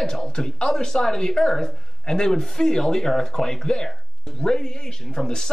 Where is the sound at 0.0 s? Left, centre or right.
Centre.